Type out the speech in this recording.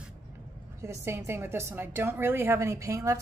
Do the same thing with this one. I don't really have any paint left.